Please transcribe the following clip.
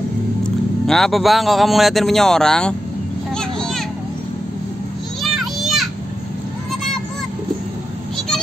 Ngapa bang, kok kamu ngeliatin punya orang? Iya.